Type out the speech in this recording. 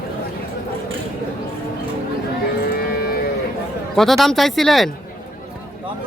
কত দাম চাইছিলেন?